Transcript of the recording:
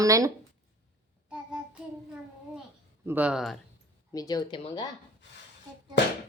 नाही ना? बर, मी जेवते मग हा.